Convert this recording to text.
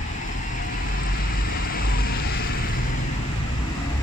(no speech)